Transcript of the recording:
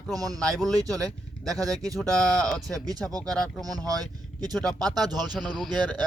আক্রমণ নাই বললেই চলে। দেখা যায় কিছুটা হচ্ছে বিছা পোকার আক্রমণ হয়, কিছুটা পাতা ঝলসানো রোগের।